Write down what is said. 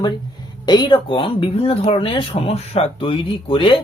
এই রকম বিভিন্ন ধরনের সমস্যা তৈরি করে।